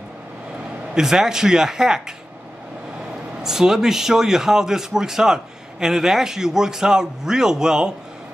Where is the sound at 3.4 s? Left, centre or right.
Centre.